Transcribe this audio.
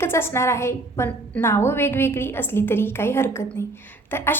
असणार आहे, पण नावं वेगवेगळी असली तरी काही हरकत नाही. तर अशा.